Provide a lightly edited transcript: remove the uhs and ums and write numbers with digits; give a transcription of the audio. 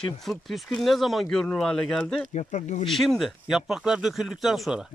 Şimdi püskül ne zaman görünür hale geldi? Yaprak dökülüyor. Şimdi yapraklar döküldükten sonra.